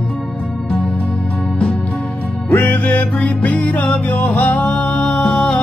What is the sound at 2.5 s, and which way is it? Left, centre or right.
Music, left.